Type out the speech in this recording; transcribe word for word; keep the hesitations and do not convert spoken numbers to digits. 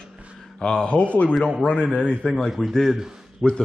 Uh, hopefully we don't run into anything like we did with the